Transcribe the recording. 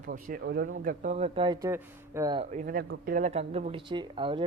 പക്ഷേ ഓരോന്നും ഘട്ടം ഘട്ടമായിട്ട് ഇങ്ങനെ കുട്ടികളെ കണ്ടുപിടിച്ച് അവരെ.